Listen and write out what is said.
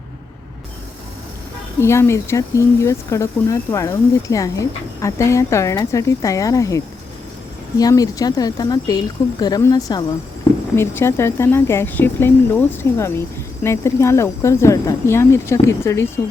या मिरच्या 3 दिवस कडक उन्हात वाळवून घेतल्या आहेत. आता या तळण्यासाठी तयार आहेत. या मिरच्या तळताना तेल खूप गरम नसावं. मिरच्या तळताना गॅसची फ्लेम लोच ठेवावी, नाहीतर ह्या लवकर जळतात. या मिरच्या खिचडीसोबत.